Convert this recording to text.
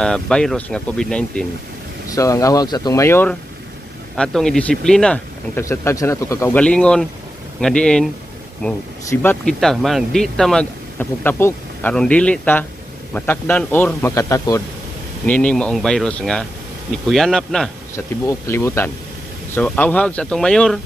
Virus nga COVID-19. So ang awag sa atong mayor, atong idisiplina ang tagsa-tagsa nato kakaugalingon nga diin mo sibat kita man di ta mag tapok-tapok aron dili ta matakdan or makatakod nining maong virus nga nikuyanap na sa tibuok kalibutan. So awhag sa atong mayor.